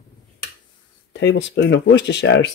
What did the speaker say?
Tablespoon of Worcestershire.